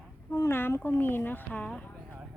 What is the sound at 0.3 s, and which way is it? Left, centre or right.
Speech, left.